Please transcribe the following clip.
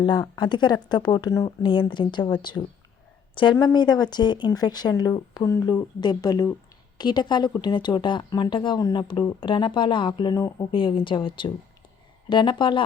అధిక రక్తపోటును నియంత్రించవచ్చు. చర్మం మీద వచ్చే ఇన్ఫెక్షన్లు, పుండ్లు, దెబ్బలు, కీటకాలు కుట్టిన చోట మంటగా ఉన్నప్పుడు రణపాల ఆకులను ఉపయోగించవచ్చు. రణపాల.